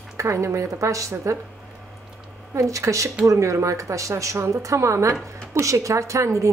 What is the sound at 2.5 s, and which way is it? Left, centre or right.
A woman's voice, right.